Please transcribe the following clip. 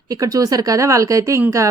ఇక్కడ చూసారు కదా, వాళ్ళకైతే ఇంకా